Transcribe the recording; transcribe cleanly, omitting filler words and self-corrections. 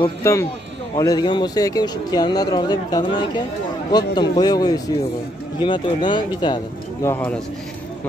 Оптом oladigan bo'lsa aka, o'sha 2,5 atrofida bitadimi aka? Оптом qo'ya qo'yisi yo'q. 24 dan bitadi, xudo xohlasa.